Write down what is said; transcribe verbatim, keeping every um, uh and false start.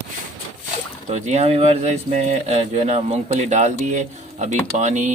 तो जी हाँ व्यूअर्स, इसमें जो है ना मूंगफली डाल दी है। अभी पानी।